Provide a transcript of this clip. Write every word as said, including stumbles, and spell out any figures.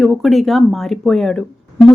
యువకుడిగా మారిపోయాడు.